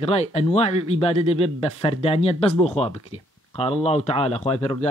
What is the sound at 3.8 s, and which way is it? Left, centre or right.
Speech, centre.